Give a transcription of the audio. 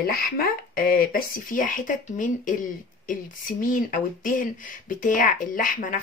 لحمه بس فيها حتت من السمين أو الدهن بتاع اللحمة.